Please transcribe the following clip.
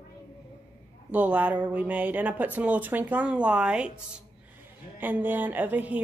Little ladder we made. And I put some little twinkling lights. And then over here,